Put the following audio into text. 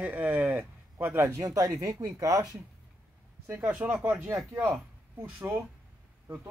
quadradinho, tá? Ele vem com encaixe. Você encaixou na cordinha aqui, ó, puxou. Eu tô